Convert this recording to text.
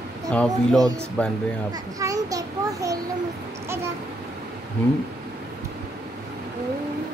हाँ, वीलॉग्स बन रहे हैं आप।